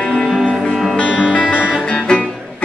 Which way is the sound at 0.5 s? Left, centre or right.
Left.